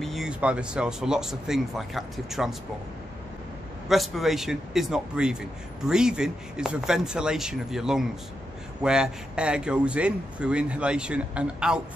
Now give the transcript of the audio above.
Be used by the cells for lots of things like active transport. Respiration is not breathing. Breathing is the ventilation of your lungs, where air goes in through inhalation and out.